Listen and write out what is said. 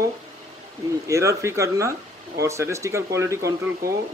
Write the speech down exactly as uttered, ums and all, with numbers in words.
Error free करना और statistical quality control को।